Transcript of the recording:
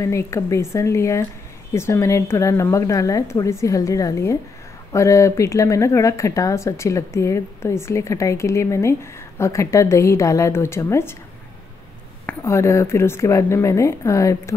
मैंने 1 कप बेसन लिया है, इसमें मैंने थोड़ा नमक डाला है, थोड़ी सी हल्दी डाली है और पीठला में ना थोड़ा खटास अच्छी लगती है, तो इसलिए खटाई के लिए मैंने खट्टा दही डाला है 2 चम्मच। और फिर उसके बाद में मैंने